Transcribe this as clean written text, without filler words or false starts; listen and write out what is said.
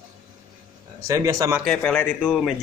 Saya biasa pakai pelet itu.